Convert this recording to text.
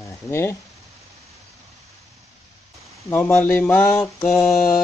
Nah, ini nomor 5 ke.